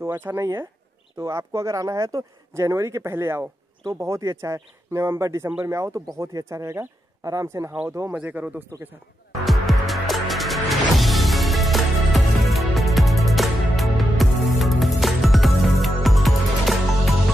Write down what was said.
तो ऐसा नहीं है। तो आपको अगर आना है तो जनवरी के पहले आओ तो बहुत ही अच्छा है। नवंबर दिसंबर में आओ तो बहुत ही अच्छा रहेगा। आराम से नहाओ धो, मज़े करो दोस्तों के साथ।